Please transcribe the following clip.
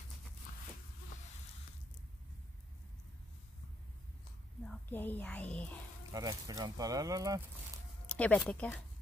ดอกใหญ่ๆ Räcker kantarell eller? Jag vet inte.